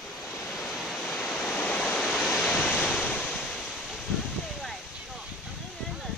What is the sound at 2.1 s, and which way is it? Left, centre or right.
Waves, centre.